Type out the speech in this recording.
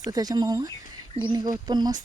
त्याच्यामुळं गिनी गवत पण मस्त.